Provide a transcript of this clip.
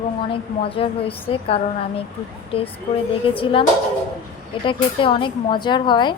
এবং অনেক মজার হয়েছে, কারণ আমি একটু টেস্ট করে দেখেছিলাম, এটা খেতে অনেক মজার হয়।